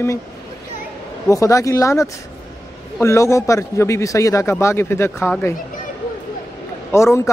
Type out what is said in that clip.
में वो खुदा की लानत उन लोगों पर जो बीबी सैयदा का बाग फ़िदक खा गए और उनका।